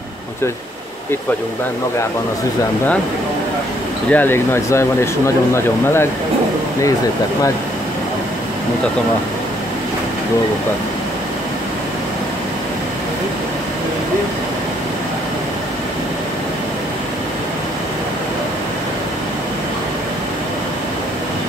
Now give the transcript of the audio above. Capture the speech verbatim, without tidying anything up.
Úgyhogy itt vagyunk bent magában az üzemben. Ugye elég nagy zaj van és nagyon-nagyon meleg. Nézzétek meg, mutatom a dolgokat.